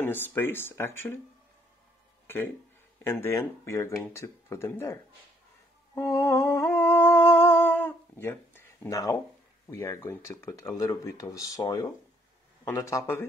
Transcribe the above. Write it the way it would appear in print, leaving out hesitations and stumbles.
In space, actually. Okay, and then we are going to put them there. Yep. Now we are going to put a little bit of soil on the top of it.